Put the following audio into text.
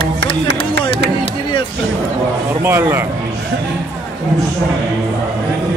Что это было? Это неинтересно. Нормально.